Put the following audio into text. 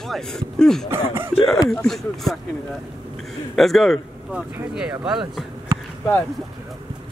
Yeah. That's a good crack, isn't it? Let's go. How do you get your balance? Bad.